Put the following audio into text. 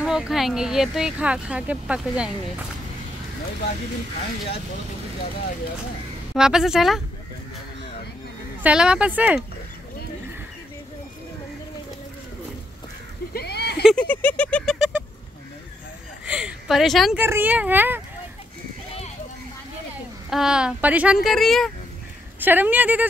वो खाएंगे, ये तो ये खा खा के पक जाएंगे। नहीं, बाकी दिन खाएंगे, आज थोड़ा बहुत ज्यादा आ गया ना। वापस से सहला, सहला वापस से। परेशान कर रही है, हैं? हाँ, परेशान कर रही है, शर्म नहीं आती?